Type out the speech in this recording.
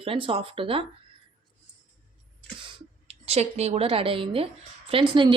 Friends. సాఫ్ట్గా చట్నీ కూడా ready అయింది ఫ్రెండ్స్. నేను.